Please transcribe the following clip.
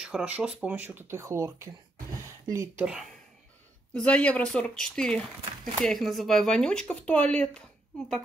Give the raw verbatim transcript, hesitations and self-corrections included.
Хорошо с помощью вот этой хлорки. Литр. За евро сорок четыре, как я их называю, вонючка в туалет. Ну, так.